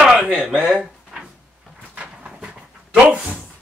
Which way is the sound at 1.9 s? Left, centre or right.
Centre.